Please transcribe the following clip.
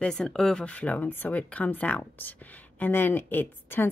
There's an overflow, and so it comes out. And then it turns